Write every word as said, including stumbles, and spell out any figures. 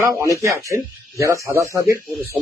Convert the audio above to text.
অনেকে আছেন যারা সাদা সাহেবের।